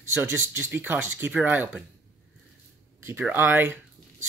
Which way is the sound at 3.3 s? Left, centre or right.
Right.